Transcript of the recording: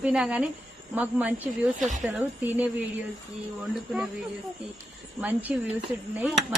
చెప్పినా గానీ మాకు మంచి వ్యూస్ వస్తలేవు. తినే వీడియోస్కి, వండుకునే వీడియోస్కి మంచి వ్యూస్ ఉంటున్నాయి.